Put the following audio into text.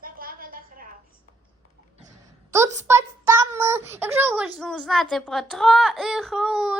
Тут спать там, якщо ви хочете узнати про ігру.